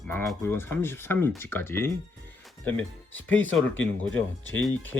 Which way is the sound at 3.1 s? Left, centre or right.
Left.